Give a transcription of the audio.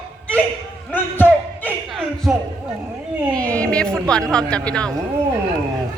ยิงหนึ่งสองยิงหนึ่งสอง มีฟุตบอลพร้อมจ้ะพี่น้อง